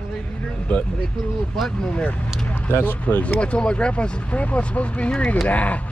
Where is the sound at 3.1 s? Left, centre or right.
Left.